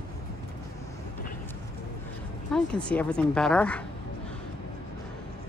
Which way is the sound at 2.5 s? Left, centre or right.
Centre.